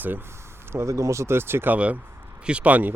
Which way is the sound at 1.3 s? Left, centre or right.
Right.